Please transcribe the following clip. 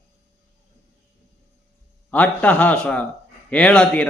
ಅಟ್ಟಹಾಸ ಹೇಳದಿರ.